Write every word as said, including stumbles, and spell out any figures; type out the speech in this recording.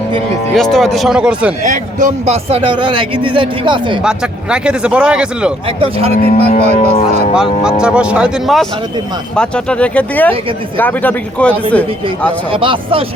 গৃহস্থ বাড়িতে সংগ্রহ করছেন। একদম বাচ্চাটা ওরা রেখে দিয়েছে, ঠিক আছে। বাচ্চা রেখে দিছে, বড় হয়ে গেছিল। একদম সাড়ে তিন মাস বয়স বাচ্চা। বা- বাচ্চার বয়স সাড়ে তিন মাস। সাড়ে তিন মাস। বাচ্চাটা রেখে দিয়ে রেখে দিছে। গাভীটা বিক্রি করে দিছে। গাভীটা বিক্রি আচ্ছা। বাচ্চা।